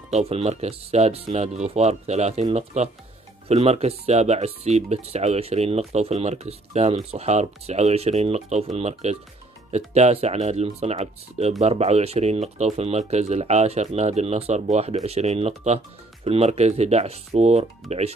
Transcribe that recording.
وفي المركز السادس نادي ظفار ب30 نقطة، في المركز السابع السيب ب29 نقطة، وفي المركز الثامن صحار ب29 نقطة، وفي المركز التاسع نادي المصنعة ب24 نقطة، وفي المركز العاشر نادي النصر ب21 نقطة، في المركز 11 صور.